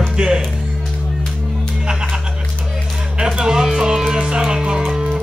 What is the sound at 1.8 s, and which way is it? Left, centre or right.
Music, centre.